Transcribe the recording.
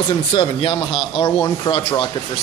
2007 Yamaha R1 Crotch Rocket for